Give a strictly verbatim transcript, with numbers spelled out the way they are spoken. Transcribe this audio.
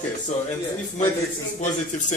Okay, so and if Yeah, and I matrix is think that positive.